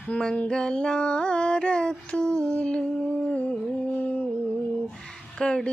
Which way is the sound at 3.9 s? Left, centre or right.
Left.